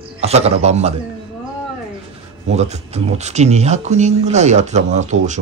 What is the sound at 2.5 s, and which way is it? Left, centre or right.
Speech, right.